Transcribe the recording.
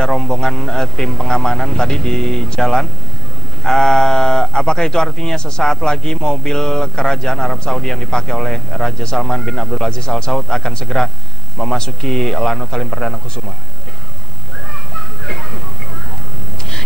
Rombongan tim pengamanan tadi di jalan. Apakah itu artinya sesaat lagi mobil kerajaan Arab Saudi yang dipakai oleh Raja Salman bin Abdul Aziz Al Saud akan segera memasuki Lanud Halim Perdana Kusuma?